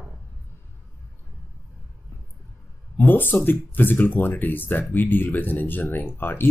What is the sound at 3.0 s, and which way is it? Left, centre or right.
Speech, left.